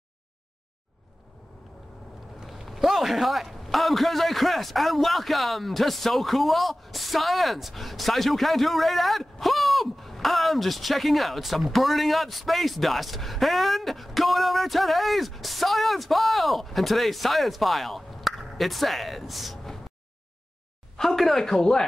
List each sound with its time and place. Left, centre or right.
2.5 s a man's voice: centre
20.9 s speech: centre
21.5 s speech: left